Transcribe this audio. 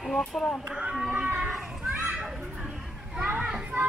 Waktu lah.